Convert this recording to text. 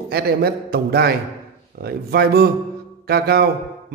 SMS tổng đài, Viber, Kakao.